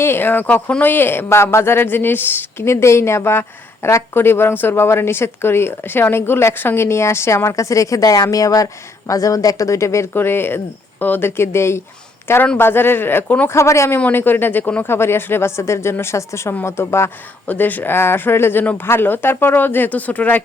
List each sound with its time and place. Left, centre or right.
0.0 s speech: left
0.4 s speech: centre
2.6 s a woman's voice: left
13.2 s speech: centre
13.5 s a woman's voice: left
14.1 s speech: left
14.8 s a woman's voice: left
17.4 s a woman's voice: left
18.6 s speech: left
18.9 s speech: left